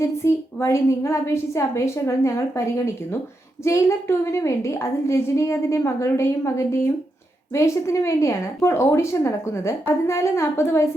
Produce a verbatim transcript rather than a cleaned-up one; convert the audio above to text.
Agency വഴി നിങ്ങൾ അപേക്ഷിച്ച അപേക്ഷകൾ ഞങ്ങൾ പരിഗണിക്കുന്നു. ജയിലർ ടൂവിന് വേണ്ടി, അതിൽ രജനീകാന്തിന്റെ മകളുടെയും മകന്റെയും വേഷത്തിനു വേണ്ടിയാണ് ഇപ്പോൾ ഓഡിഷൻ നടക്കുന്നത്. പതിനാല് നാൽപ്പത് വയസ്സിന്.